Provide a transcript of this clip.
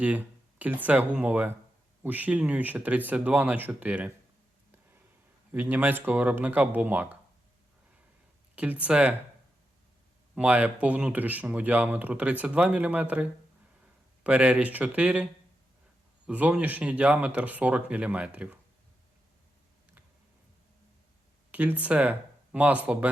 Кільце гумове ущільнююче 32 на 4 від німецького виробника Bomag. Кільце має по внутрішньому діаметру 32 мм, переріз 4, зовнішній діаметр 40 мм. Кільце масло.